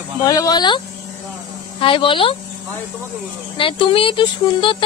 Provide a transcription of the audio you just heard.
বলো বলো, হাই বলো। না তুমি একটু সুন্দর।